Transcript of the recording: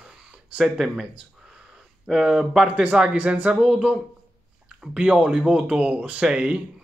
7,5. Bartesaghi senza voto, Pioli voto 6.